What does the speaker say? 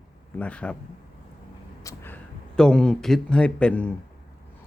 นะครับ จงคิดให้เป็น